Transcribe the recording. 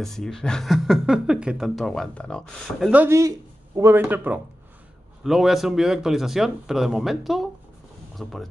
Decir qué tanto aguanta, ¿no? El Doogee V20 Pro. Luego voy a hacer un video de actualización, pero de momento vamos a poner.